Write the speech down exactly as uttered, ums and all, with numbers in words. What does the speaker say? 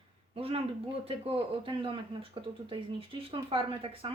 Można by było tego, o ten domek na przykład o tutaj zniszczyć, tą farmę tak samo.